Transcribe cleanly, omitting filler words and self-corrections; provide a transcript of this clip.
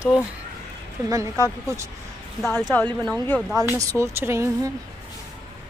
तो फिर मैंने कहा कि कुछ दाल चावल ही बनाऊंगी और दाल मैं सोच रही हूँ।